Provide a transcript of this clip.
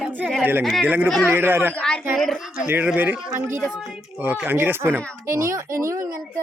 ജലം ഗ്രൂപ്പിന്റെ ലീഡർ ആരാ? ലീഡർ പേര്? ഓക്കെ, അങ്കിരസ് പൂനം. ഇനിയും ഇങ്ങനത്തെ.